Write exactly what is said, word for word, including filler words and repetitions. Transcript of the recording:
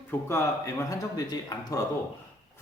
교과에만 한정되지 않더라도.